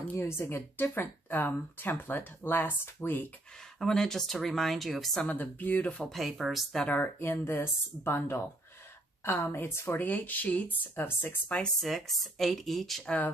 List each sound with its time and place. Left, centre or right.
0.1 s speech: left
3.8 s speech: centre
5.3 s speech: left
6.0 s speech: centre
6.9 s speech: left
11.4 s speech: centre
11.8 s speech: centre